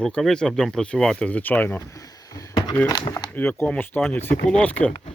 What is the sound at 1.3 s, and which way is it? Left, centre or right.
Speech, left.